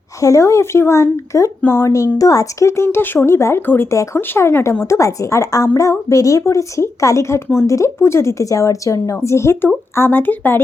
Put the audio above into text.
Hello everyone, good morning. তো আজকের দিনটা শনিবার, ঘড়িতে এখন 9:30 মতো বাজে, আর আমরাও বেরিয়ে পড়েছি কালীঘাট মন্দিরে পুজো দিতে যাওয়ার জন্য। যেহেতু আমাদের বাড়ি।